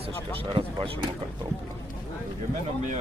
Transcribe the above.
Ще раз бачимо картоплю.